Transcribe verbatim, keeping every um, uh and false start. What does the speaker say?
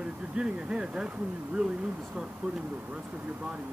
But if you're getting ahead, that's when you really need to start putting the rest of your body.